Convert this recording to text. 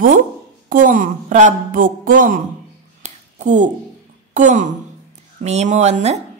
റബ്ബുക്കും, റബ്ബുക്കും, കു കും, മീമ് വന്ന്.